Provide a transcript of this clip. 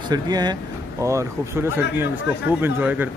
सर्दियाँ हैं और ख़ूबसूरत सर्दियाँ हैं जिसको खूब इंजॉय करते।